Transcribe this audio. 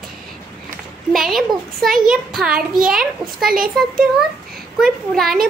मैंने बुक्स ये फाड़ दिया है, उसका ले सकते हो आप। कोई पुराने।